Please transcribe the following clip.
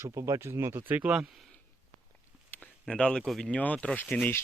Що побачив з мотоцикла, недалеко від нього, трошки нижче.